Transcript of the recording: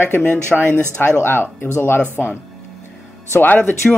Recommend trying this title out. It was a lot of fun. So out of the